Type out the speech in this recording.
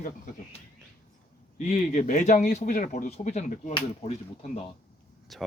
생각하죠. 이게 매장이 소비자를 버려도 소비자는 맥도날드를 버리지 못한다.